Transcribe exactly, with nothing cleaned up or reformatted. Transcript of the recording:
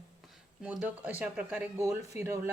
मोदक अशा प्रकारे गोल फिरवला.